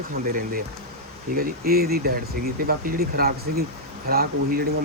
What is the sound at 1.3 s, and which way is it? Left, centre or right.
Speech, right.